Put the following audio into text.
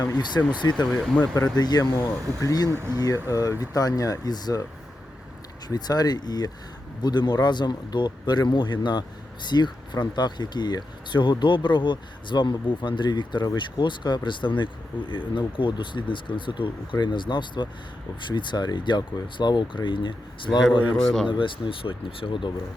І всьому світові ми передаємо уклін і вітання із Швейцарії і будемо разом до перемоги на всіх фронтах, які є. Всього доброго. З вами був Андрій Вікторович Коска, представник науково-дослідницького інституту українознавства в Швейцарії. Дякую. Слава Україні! Слава героям Героям слава! Небесної Сотні! Всього доброго.